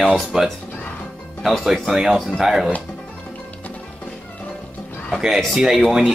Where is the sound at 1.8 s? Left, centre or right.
Centre.